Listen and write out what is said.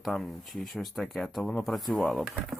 Там чи щось таке, то воно працювало б.